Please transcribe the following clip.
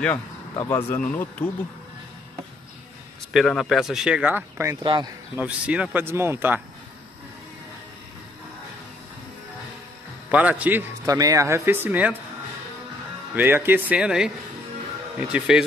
Ali, ó, tá vazando no tubo. Esperando a peça chegar para entrar na oficina para desmontar. Parati também é arrefecimento. Veio aquecendo aí. A gente fez.